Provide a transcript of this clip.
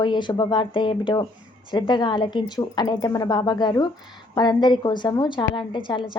శుభవార్త ఏమిటో శ్రద్ధగా ఆలకించు అని అయితే మన బాబాగారు మనందరి కోసము చాలా అంటే చాలా.